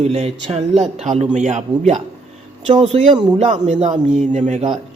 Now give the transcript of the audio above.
လည်းခြံလက်ထားလို့မရဘူးဗျ။ကျော်ဆွေရဲ့မူလမင်းသားအမည်နာမည်က